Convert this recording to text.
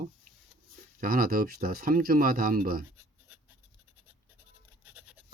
자, 하나 더 합시다. 3주마다 한 번.